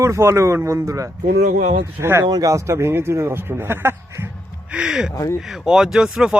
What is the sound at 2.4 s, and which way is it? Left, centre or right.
Speech, right.